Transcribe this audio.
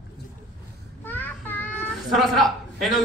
そろそろ絵の具。